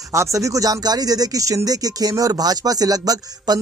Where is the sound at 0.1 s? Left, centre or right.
Right.